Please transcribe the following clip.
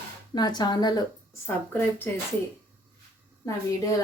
నా channel subscribe చేసి నా వీడియోలు.